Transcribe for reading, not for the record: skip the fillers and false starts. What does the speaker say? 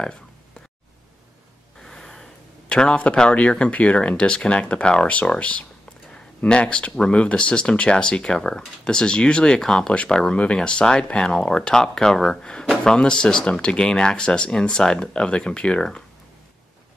Turn off the power to your computer and disconnect the power source. Next, remove the system chassis cover. This is usually accomplished by removing a side panel or top cover from the system to gain access inside of the computer.